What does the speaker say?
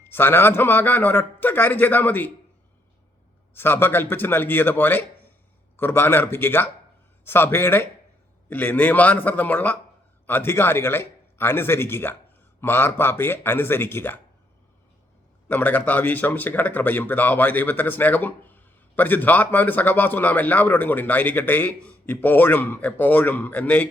സനാഥമാകാൻ ഒരൊറ്റ കാര്യം ചെയ്താൽ മതി. സഭ കൽപ്പിച്ച് നൽകിയതുപോലെ കുർബാന അർപ്പിക്കുക, സഭയുടെ നിയമാനുസൃതമുള്ള അധികാരികളെ അനുസരിക്കുക, മാർപ്പാപ്പയെ അനുസരിക്കുക. നമ്മുടെ കർത്താവ് ഈശോ മിശിഹായുടെ കൃപയും പിതാവായ ദൈവത്തിന്റെ സ്നേഹവും പരിശുദ്ധാത്മാവിന്റെ സഹവാസവും നാം എല്ലാവരോടും കൂടി ഉണ്ടായിരിക്കട്ടെ, ഇപ്പോഴും എപ്പോഴും എന്നേക്കും.